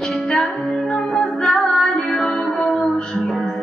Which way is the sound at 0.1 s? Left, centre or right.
Centre.